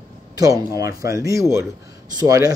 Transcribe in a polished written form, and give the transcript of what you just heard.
town and one from Leeward. So I